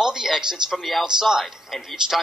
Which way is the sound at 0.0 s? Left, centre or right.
Centre.